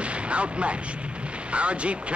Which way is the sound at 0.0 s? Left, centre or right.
Right.